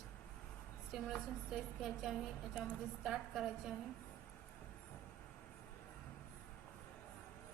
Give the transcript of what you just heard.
Stimulation taste घ्यायची आहे, याच्यामध्ये स्टार्ट करायचे आहे.